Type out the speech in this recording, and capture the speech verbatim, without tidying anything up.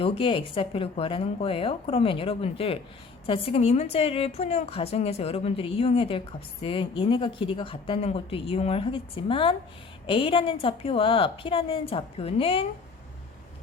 여기에 엑스좌표를 구하라는 거예요. 그러면 여러분들, 자, 지금 이 문제를 푸는 과정에서 여러분들이 이용해야 될 값은 얘네가 길이가 같다는 것도 이용을 하겠지만 A라는 좌표와 P라는 좌표는